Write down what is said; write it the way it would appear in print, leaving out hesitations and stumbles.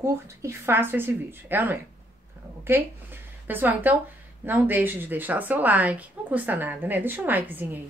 Curto e fácil esse vídeo, é ou não é? Ok? Pessoal, então, não deixe de deixar o seu like, não custa nada, né? Deixa um likezinho aí.